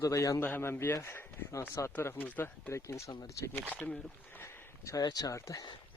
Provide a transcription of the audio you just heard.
Burada da yanında hemen bir ev. Şu an sağ tarafımızda, direkt insanları çekmek istemiyorum. Çaya çağırdı.